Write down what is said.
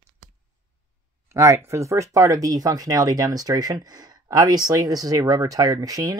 Alright, for the first part of the functionality demonstration, obviously this is a rubber-tired machine.